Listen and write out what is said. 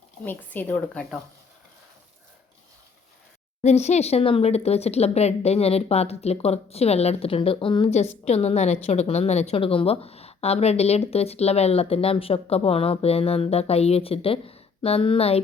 Mix ചെയ്ത് കൊടുക്കാം കേട്ടോ. അതിനുശേഷം നമ്മൾ എടുത്ത് വെച്ചിട്ടുള്ള ബ്രെഡ് ഞാനൊരു പാത്രത്തിൽ കുറച്ച് വെള്ളം എടുത്തിട്ടുണ്ട്. ഒന്ന് ജസ്റ്റ് ഒന്ന് നനച്ചു കൊടുക്കണം. നനച്ചു കൊടുക്കുമ്പോൾ ആ ബ്രെഡിൽ എടുത്ത് വെച്ചിട്ടുള്ള വെള്ളത്തിന്റെ അംശമൊക്കെ പോകണം. അപ്പോൾ ഞാൻ എന്താ കൈ വെച്ചിട്ട് നന്നായി.